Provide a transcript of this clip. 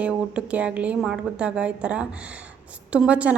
ಊಟಕ್ಕೆ ಆಗಲಿ ಮಾಡಿದಾಗ ಈ ಥರ ತುಂಬ ಚೆನ್ನಾಗಿ.